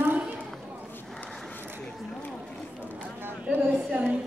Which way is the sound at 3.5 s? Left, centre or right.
Right.